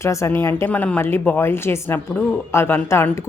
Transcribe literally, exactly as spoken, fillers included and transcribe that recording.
Extras అని అంటే మనం మళ్ళీ బాయిల్ చేసినప్పుడు అవంతా అంటుకు.